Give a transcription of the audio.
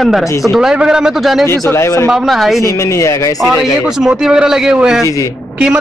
अंदर है, तो धुलाई वगैरह में तो जाने की संभावना है ही नहीं, में नहीं जाएगा। और ये कुछ मोती वगैरह लगे हुए हैं। जी जी। कीमत।